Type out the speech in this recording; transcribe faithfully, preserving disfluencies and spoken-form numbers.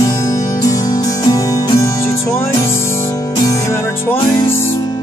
G twice, A minor twice.